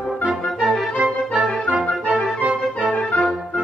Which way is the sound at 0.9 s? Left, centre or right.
Centre.